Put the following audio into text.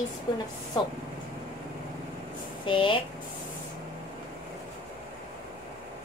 Teaspoon of salt. 6.